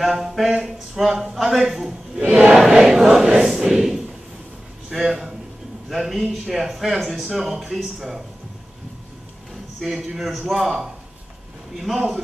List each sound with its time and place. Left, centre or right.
0.0 s speech: centre
2.3 s choir: centre
4.8 s a man's voice: centre
10.0 s choir: centre
11.8 s speech: centre